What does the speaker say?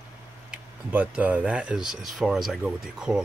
But that is as far as I go with the Acora